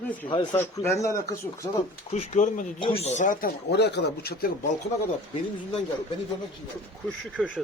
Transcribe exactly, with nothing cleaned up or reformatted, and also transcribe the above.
Ki. Hayır, sen kuş, Benimle alakası yok. Zaten kuş görmedi diyor kuş da. zaten oraya kadar, bu çatıya, balkona kadar benim yüzümden geldi. Beni görmek için geldi. Kuş şu köşede.